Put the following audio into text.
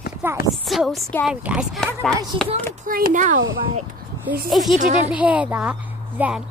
That is so scary, guys. Right. She's on the plane now, like, if you didn't hear that, then.